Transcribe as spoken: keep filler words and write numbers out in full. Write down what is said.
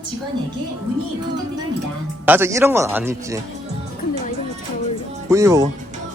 직원에게 문의 부탁드립니다. 아직 이런 건 안 입지. 근데 나 이런 거 잘 어울려. 뭐 입어.